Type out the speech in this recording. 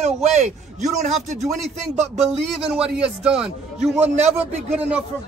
Away. You don't have to do anything but believe in what he has done. You will never be good enough for